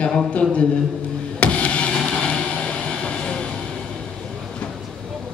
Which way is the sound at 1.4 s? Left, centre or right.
Left.